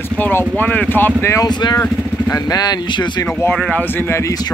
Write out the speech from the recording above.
Just pulled out one of the top nails there, and man, you should have seen the water that was in that Eastroc.